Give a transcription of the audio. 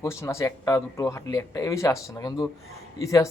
Question আসে একটা দুটো, হার্ডলি একটা, এ বেশি আসছে না। কিন্তু ইতিহাস।